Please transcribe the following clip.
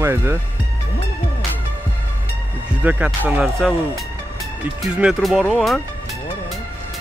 Maydi. Juda katta narsa bu. 200 metr bor-ku, ha? Bor, ha.